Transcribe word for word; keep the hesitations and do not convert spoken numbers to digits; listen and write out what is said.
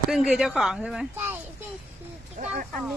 พึ่งคือเจ้าของใช่ไหม ใช่พี่คือเจ้าของ